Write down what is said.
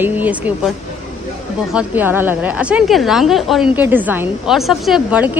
हुई है इसके ऊपर, बहुत प्यारा लग रहा है। अच्छा, इनके रंग और इनके डिज़ाइन और सबसे बढ़ के।